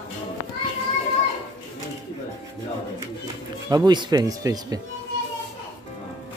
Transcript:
बाबू इस पे, इस पे, इस पे।